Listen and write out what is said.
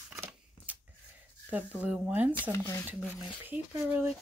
The blue one, so I'm going to move my paper really